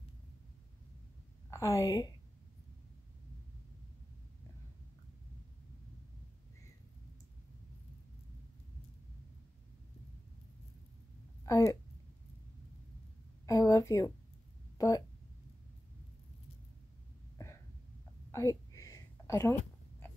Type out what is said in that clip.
I love you, but I don't.